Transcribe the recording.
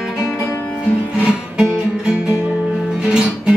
(no speech)